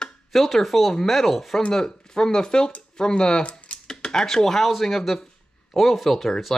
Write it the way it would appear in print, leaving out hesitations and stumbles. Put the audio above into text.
Filter full of metal from the actual housing of the oil filter. It's